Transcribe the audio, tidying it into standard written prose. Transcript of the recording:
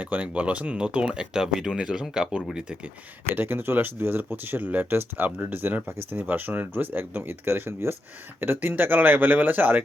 অনেক ভালো আছেন। নতুন একটা ভিডিও নিয়ে চলে আসলাম কাপড় বিডি থেকে। এটা কিন্তু চলে আসছে 2025-এর লেটেস্ট আপডেট ডিজাইনের পাকিস্তানি ভার্সনের ড্রেস, একদম ঈদ কালেকশন ভিউয়ার্স। এটা তিনটা কালার অ্যাভেলেবেল আছে। আরেক।